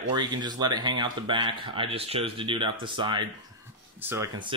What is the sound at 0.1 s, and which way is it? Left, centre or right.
Speech, centre.